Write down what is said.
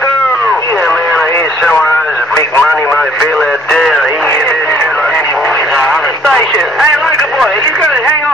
Yeah, man, I hear someone owes a big money, mate, bill out there. I hear that. Other station. Hey, local boy, you got to hang on.